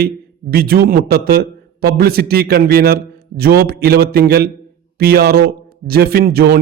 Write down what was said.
Biju Muttath, publicity convener Job Elavathinkal, PRO Jefin Johnny.